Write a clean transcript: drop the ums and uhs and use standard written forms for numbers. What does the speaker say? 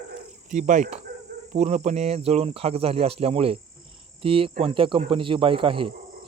ती बाईक पूर्णपणे जळून खाक झाली असल्यामुळे ती कोणत्या कंपनीची बाईक आहे?